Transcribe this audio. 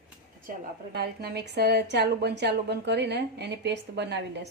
ચાલો, આપણે આ રીતના મિક્સર ચાલુ બંધ ચાલુ બંધ કરીને એની પેસ્ટ બનાવી લેશું.